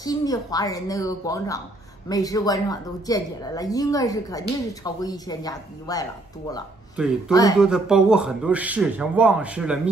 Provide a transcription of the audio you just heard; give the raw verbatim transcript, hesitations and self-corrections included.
新的华人那个广场、美食广场都建起来了，应该是肯定是超过一千家以外了，多了。对，多伦多它包括很多市，像旺市了、密。